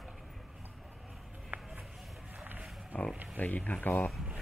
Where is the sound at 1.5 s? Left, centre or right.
Right.